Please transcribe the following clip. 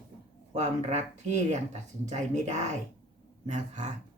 ความรักที่ยังตัดสินใจไม่ได้ นะคะ